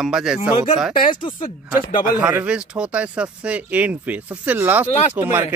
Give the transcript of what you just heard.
लंबा जैसा होता है, टेस्ट उससे जस्ट डबल है। हार्वेस्ट होता है सबसे एंड पे, सबसे लास्ट इसको मार्केट।